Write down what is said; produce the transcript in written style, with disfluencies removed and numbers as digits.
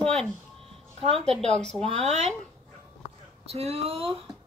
One. Count the dogs. 1, 2,